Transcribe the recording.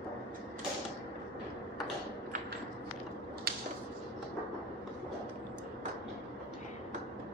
(no speech)